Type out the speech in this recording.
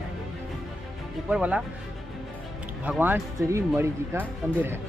ऊपर वाला भगवान श्री मणि जी का मंदिर है।